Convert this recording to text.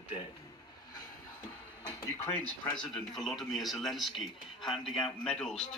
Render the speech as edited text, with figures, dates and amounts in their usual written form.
Dead. Ukraine's President Volodymyr Zelensky handing out medals to